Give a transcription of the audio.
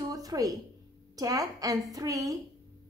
2, 3. 10 and 3.